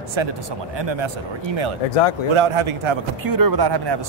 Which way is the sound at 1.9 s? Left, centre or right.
Left.